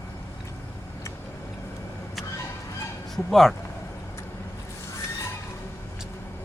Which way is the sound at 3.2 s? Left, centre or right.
Centre.